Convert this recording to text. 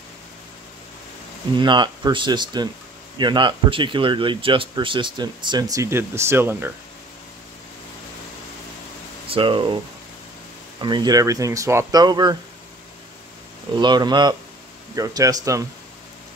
Not persistent, you know, not particularly just persistent since he did the cylinder. So I'm going to get everything swapped over, load them up, go test them.